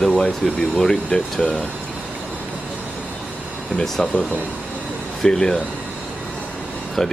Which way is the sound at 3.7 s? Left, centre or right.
Centre.